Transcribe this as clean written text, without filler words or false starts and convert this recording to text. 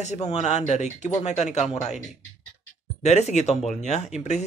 Penggunaan dari keyboard mechanical murah ini. Dari segi tombolnya, impresi